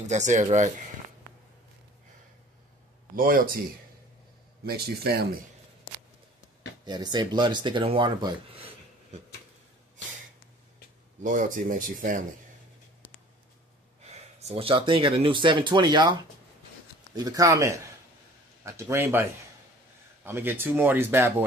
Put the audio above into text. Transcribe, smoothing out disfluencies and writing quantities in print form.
That says, right? Loyalty makes you family. Yeah, they say blood is thicker than water, but loyalty makes you family. So what y'all think of the new 720, y'all? Leave a comment at the Green Bunny. I'm gonna get two more of these bad boys.